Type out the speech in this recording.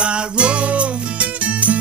I roam.